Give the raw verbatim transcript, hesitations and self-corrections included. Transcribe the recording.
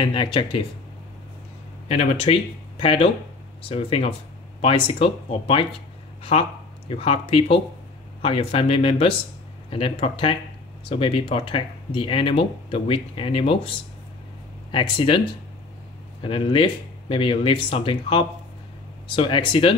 An adjective. And number three, pedal. So you think of bicycle or bike. Hug, you hug people, hug your family members. And then protect. So maybe protect the animal, the weak animals. Accident. And then lift, maybe you lift something up. So accident.